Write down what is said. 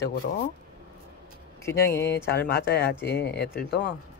적으로 균형이 잘 맞아야지 애들도.